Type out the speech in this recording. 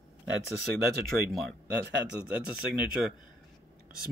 That's a trademark. That's a signature.